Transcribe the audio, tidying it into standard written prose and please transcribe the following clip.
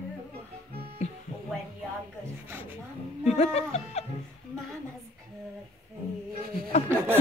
When you're good for mama, mama's good for you.